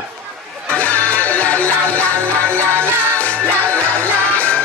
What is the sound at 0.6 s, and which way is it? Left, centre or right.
Music, left.